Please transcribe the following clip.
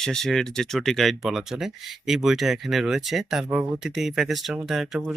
বিশ্বাসের যে চটি গাইড বলা চলে, এই বইটা এখানে রয়েছে। তার পরবর্তীতে এই প্যাকেজটার মধ্যে আরেকটা বই।